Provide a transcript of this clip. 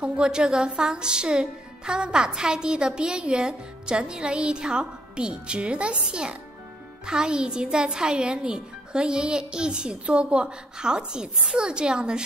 通过这个方式，他们把菜地的边缘整理了一条笔直的线。他已经在菜园里和爷爷一起做过好几次这样的。